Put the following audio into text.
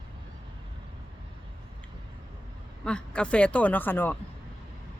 มากาแฟโต้เนาะค่ะเนาะ